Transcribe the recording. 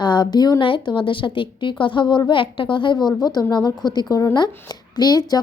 View নাই, তোমাদের সাথে একটুই কথা বলবো, একটা কথাই বলবো, তোমরা আমার ক্ষতি করো না প্লিজ।